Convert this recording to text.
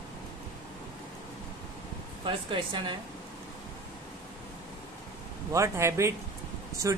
First question है, what habit should